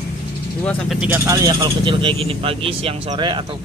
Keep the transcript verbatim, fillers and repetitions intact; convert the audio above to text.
dua sampai tiga kali ya kalau kecil kayak gini, pagi, siang, sore, atau.